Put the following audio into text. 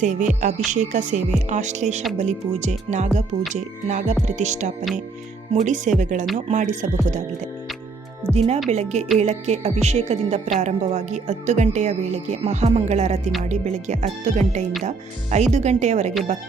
ಸೇವೆ, ಅಭಿಷೇಕ ಸೇವೆ, ಆಶ್ಲೇಷ ಬಲಿಪೂಜೆ, ನಾಗಪೂಜೆ, ನಾಗ ಪ್ರತಿಷ್ಠಾಪನೆ, ಮುಡಿ ಸೇವೆಗಳನ್ನು ಮಾಡಿಸಬಹುದಾಗಿದೆ. ದಿನ ಬೆಳಗ್ಗೆ 7ಕ್ಕೆ ಅಭಿಷೇಕದಿಂದ ಪ್ರಾರಂಭವಾಗಿ 10 ಗಂಟೆಯ ವೇಳೆಗೆ ಮಹಾಮಂಗಳಾರತಿ ಮಾಡಿ ಬೆಳಗ್ಗೆ 10 ಗಂಟೆಯಿಂದ 5 ಗಂಟೆಯವರೆಗೆ.